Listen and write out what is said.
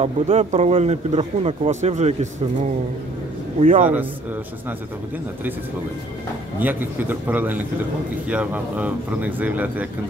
А буде паралельний підрахунок, у вас є вже якісь, ну, уявлення? Зараз 16 година 30 хвилин. Ніяких паралельних підрахунків я вам про них заявляти як кандидат.